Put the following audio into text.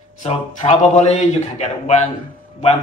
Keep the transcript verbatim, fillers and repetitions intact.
So probably you can get one, one.